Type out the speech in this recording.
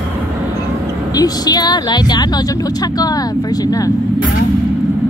You share like that no trong đó chắc có version à. Yeah.